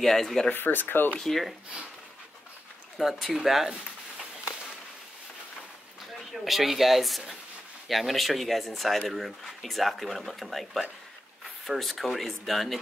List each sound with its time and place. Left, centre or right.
0.0 s speech: centre
0.5 s speech: left
1.1 s speech: centre
3.0 s speech: centre
6.1 s speech: centre